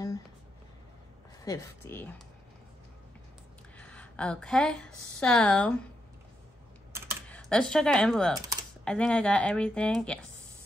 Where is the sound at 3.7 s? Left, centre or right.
Centre.